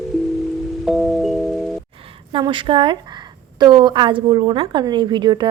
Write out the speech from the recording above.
নমস্কার। তো আজ বলবো না, কারণ এই ভিডিওটা